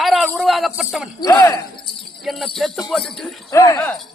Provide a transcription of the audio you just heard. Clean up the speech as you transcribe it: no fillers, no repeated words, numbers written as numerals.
யாரால் உருவாகப்பட்டவன்? என்ன பெத்து போட்டுட்டு.